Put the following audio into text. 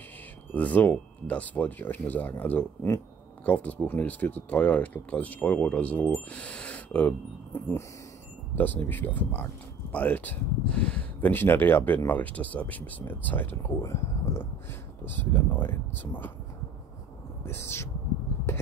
So, das wollte ich euch nur sagen. Also, kauft das Buch nicht, ist viel zu teuer, ich glaube 30 Euro oder so. Das nehme ich wieder vom Markt. Bald. Wenn ich in der Reha bin, mache ich das, da habe ich ein bisschen mehr Zeit in Ruhe, das wieder neu zu machen. Bis später.